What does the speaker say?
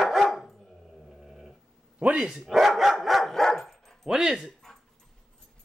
What is it? What is it?